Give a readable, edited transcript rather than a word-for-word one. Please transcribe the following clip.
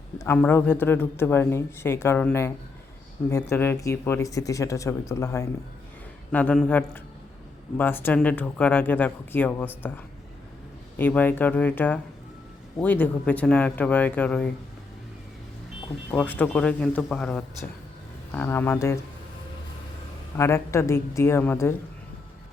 আমরাও ভেতরে ঢুকতে পারিনি, সেই কারণে ভেতরের কী পরিস্থিতি সেটা ছবি তোলা হয়নি। নাদনঘাট বাস স্ট্যান্ডে ঢোকার আগে দেখো কী অবস্থা। এই বাইক আরোহীটা, ওই দেখো পেছনে আর একটা বাইক আরোহী খুব কষ্ট করে কিন্তু পার হচ্ছে। আর আমাদের আর একটা দিক দিয়ে আমাদের।